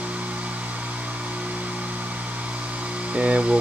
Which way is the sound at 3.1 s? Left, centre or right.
Right.